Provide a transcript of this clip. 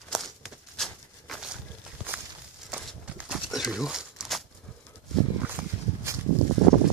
There we go.